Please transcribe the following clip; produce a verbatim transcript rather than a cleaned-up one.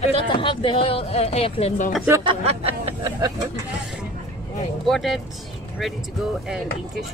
I thought I have the whole uh, airplane by myself. Right. Boarded, ready to go, and in case